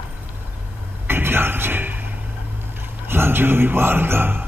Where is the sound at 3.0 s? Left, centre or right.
Right.